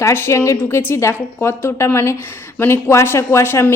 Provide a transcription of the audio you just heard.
কার্শিয়াংয়ে ঢুকেছি, দেখো কতটা মানে মানে কুয়াশা কুয়াশা।